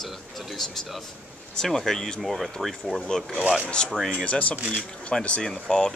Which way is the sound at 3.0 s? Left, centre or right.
Centre.